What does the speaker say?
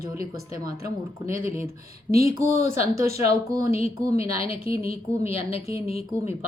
జోలికి వస్తే మాత్రం ఊరుకునేది లేదు. నీకు సంతోష్ రావుకు, నీకు మీ నాయనకి, నీకు మీ అన్నకి, నీకు మీ.